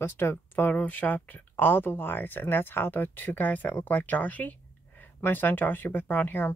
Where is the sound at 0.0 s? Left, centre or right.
Left.